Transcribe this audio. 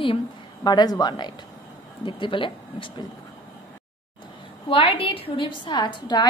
Him but as one night. দেখতে পেলে? Next page দেখো। Why did Ripsaw die?